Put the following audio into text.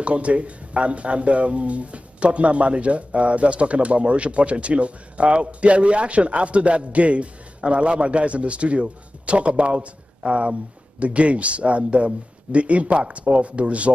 Conte and Tottenham manager, that's talking about Mauricio Pochettino, their reaction after that game, and I allow my guys in the studio talk about the games and the impact of the result.